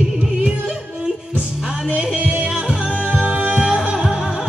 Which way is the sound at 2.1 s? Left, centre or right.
Right.